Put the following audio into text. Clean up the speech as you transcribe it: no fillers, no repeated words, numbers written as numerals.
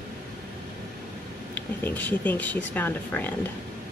I think she thinks she's found a friend.